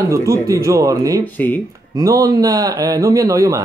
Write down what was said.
Tutti i giorni, Sì. Non mi annoio mai.